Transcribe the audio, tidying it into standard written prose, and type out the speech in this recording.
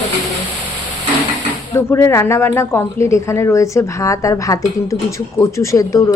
দুপুরে রান্নাবান্না কমপ্লিট। এখানে রয়েছে ভাত, আর ভাতে কিন্তু কিছু কচু সেদ্ধ।